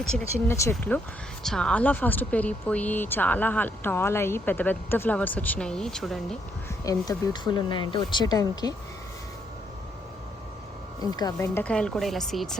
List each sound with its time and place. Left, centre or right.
0.2 s speech: centre
6.8 s speech: centre
11.0 s speech: centre